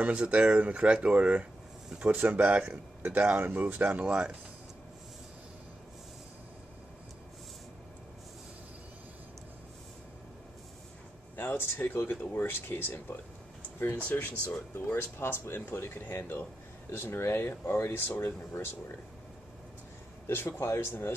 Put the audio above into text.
Determines that they are in the correct order and puts them back down and moves down the line. Now let's take a look at the worst case input. For an insertion sort, the worst possible input it could handle is an array already sorted in reverse order. This requires the most